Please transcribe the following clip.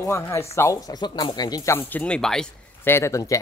26 sản xuất năm 1997. Xe thì tình trạng.